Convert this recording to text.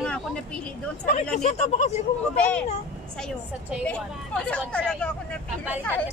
Nga ako napili doon. Sabi lang nito. Ba kasi pumunta Ube, sa'yo. Sa Chaiwan. Wala talaga ako napili. Papalitan.